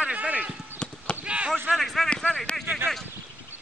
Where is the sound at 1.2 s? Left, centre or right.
Right.